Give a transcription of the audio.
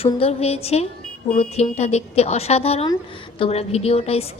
সুন্দর হয়েছে, পুরো থিমটা দেখতে অসাধারণ। তোমরা ভিডিওটা।